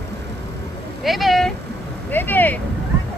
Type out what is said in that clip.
Baby! Baby!